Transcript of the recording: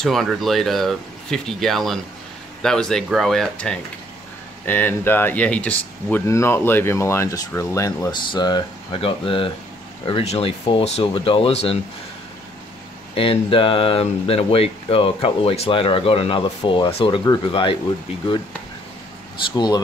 200 litre, 50 gallon, that was their grow out tank. And yeah, he just would not leave him alone, just relentless. So I got the originally 4 silver dollars, and then a couple of weeks later, I got another 4. I thought a group of 8 would be good. School of